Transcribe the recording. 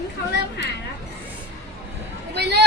เขาเริ่มหายแล้ว กูไม่เริ่ม